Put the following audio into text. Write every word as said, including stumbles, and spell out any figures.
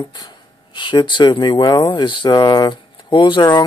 Should serve me well. Is uh, holes are on.